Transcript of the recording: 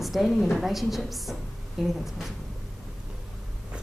Understanding and relationships, anything's possible.